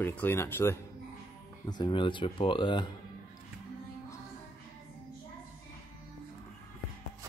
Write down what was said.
Pretty clean actually. Nothing really to report there.